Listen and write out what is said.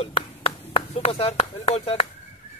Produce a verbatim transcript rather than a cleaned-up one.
Super sir, well bowled sir.